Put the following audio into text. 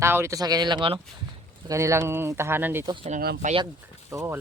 Tao dito sa kanilang ano, sa kanilang tahanan dito, sa kanilang payag. Ito, wala.